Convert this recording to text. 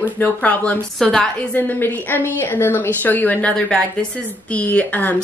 With no problem. So that is in the MIDI Emmy. And then let me show you another bag. This is the